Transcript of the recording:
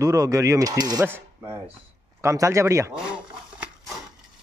दूर हो गयो, यो मिस्त्री हो गयो, बस। बस। काम चल जाए बढ़िया। हाँ।